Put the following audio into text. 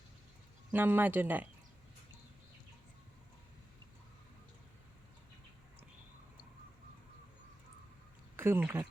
นำมาจนได้ ครึ้มคัก